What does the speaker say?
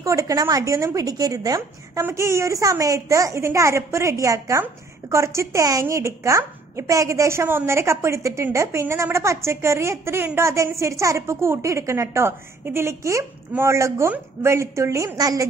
കൊടുക്കണം, അടിയൊന്നും പിടിക്കരുത്. നമുക്ക് ഈ ഒരു സമയത്ത് ഇതിന്റെ അരപ്പ് റെഡിയാക്കാം. കുറച്ച് തേങ്ങ എടുക്കാം. ഇപ്പൊ ഏകദേശം 1.5 കപ്പ് എടുത്തിട്ടുണ്ട്. പിന്നെ നമ്മുടെ പച്ചക്കറി എത്രയുണ്ടോ അതനുസരിച്ച് അരപ്പ് കൂട്ടി എടുക്കണം കേട്ടോ. ഇതിലേക്ക് മുളകും വെളുത്തുള്ളിയും നല്ല